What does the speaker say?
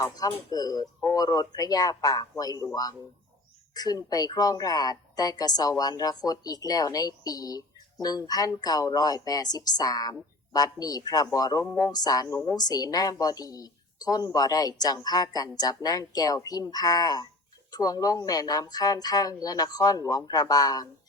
คำเกิด โอรสพระยาป่าห้วยหลวง ขึ้นไปครองราชย์ แต่ก็สวรรคตอีกแล้วในปี 1983 บัดนี้พระบรมวงศานุวงศ์เสนาบดี ทนบ่ได้จั่งพากันจับนางแก้วพิมพา ถ่วงลงแม่น้ำคานทางเหนือนครหลวงพระบาง